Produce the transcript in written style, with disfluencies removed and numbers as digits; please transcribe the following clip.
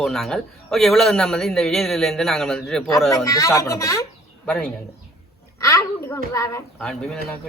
நாங்கள். ஓகே, இவ்வளவு நம்ம வந்து இந்த வீடியோலேருந்து நாங்கள் வந்துட்டு போகிறத வந்து ஸ்டார்ட் பண்ண போகிறோம். வரீங்க அங்கே. ஆள் கூட்டி கொண்டு வரேன். ஆண்.